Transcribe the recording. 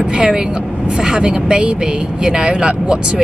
Preparing for having a baby, you know, like what to